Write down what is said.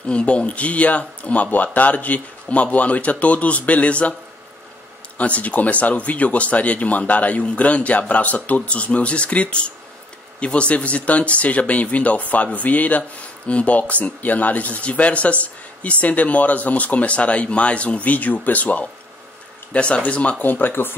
Um bom dia, uma boa tarde, uma boa noite a todos, beleza? Antes de começar o vídeo, eu gostaria de mandar aí um grande abraço a todos os meus inscritos. E você visitante, seja bem-vindo ao Fábio Vieira, unboxing e análises diversas. E sem demoras, vamos começar aí mais um vídeo, pessoal. Dessa vez uma compra que eu fiz.